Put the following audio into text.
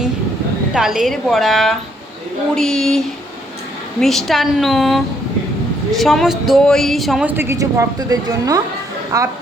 তালের বড়া, পুরি, মিষ্টান্ন, সমস্ত দই, সমস্ত কিছু ভক্তদের জন্য।